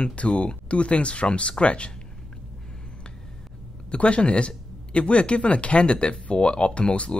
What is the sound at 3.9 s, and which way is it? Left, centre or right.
Speech, left.